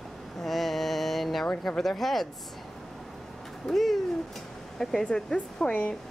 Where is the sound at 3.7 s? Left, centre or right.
Centre.